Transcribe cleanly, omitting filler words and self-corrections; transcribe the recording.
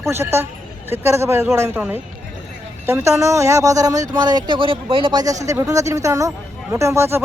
पाहू शकता, शेतकऱ्याचा जोड आहे मित्रांनो हे. तर मित्रांनो, ह्या बाजारामध्ये तुम्हाला एकटे गोरे बैल पाहिजे असेल ते भेटून जातील मित्रांनो. मोठ्या मापाचं.